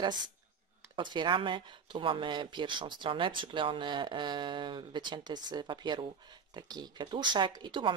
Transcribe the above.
Teraz otwieramy, tu mamy pierwszą stronę, przyklejony, wycięty z papieru taki kwiatuszek i tu mamy.